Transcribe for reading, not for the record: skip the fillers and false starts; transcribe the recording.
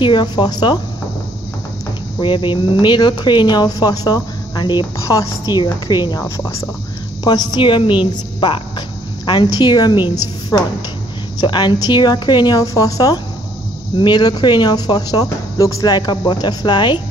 Anterior fossa, we have a middle cranial fossa and a posterior cranial fossa. Posterior means back, anterior means front. So anterior cranial fossa, middle cranial fossa looks like a butterfly.